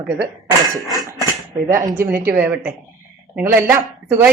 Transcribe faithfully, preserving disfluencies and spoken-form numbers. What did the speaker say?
നമുക്കിത് അടച്ചു. അപ്പോൾ ഇത് അഞ്ച് മിനിറ്റ് വേവട്ടെ. നിങ്ങളെല്ലാം സുഖമായി.